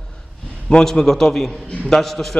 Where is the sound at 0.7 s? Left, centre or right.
Centre.